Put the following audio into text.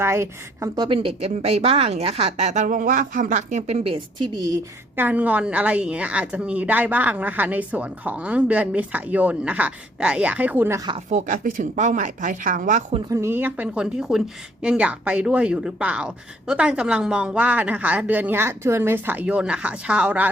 ทำตัวเป็นเด็กกันไปบ้างอย่างเงี้ยค่ะ แต่ตาลมองว่าความรักยังเป็น base ที่ดี การงอนอะไรอย่างเงี้ยอาจจะมีได้บ้างนะคะ ในส่วนของเดือนเมษายนนะคะ แต่อยากให้คุณนะคะโฟกัสไปถึงเป้าหมายปลายทางว่าคนคนนี้ยังเป็นคนที่คุณยังอยากไปด้วยอยู่หรือเปล่าตุ๊กตาลกำลังมองว่านะคะ เดือนนี้เดือนเมษายนนะคะ ชาวรา